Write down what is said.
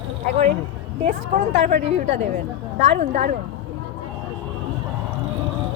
একবার টেস্ট করুন, তারপর রিভিউটা দেবেন। দারুণ দারুণ।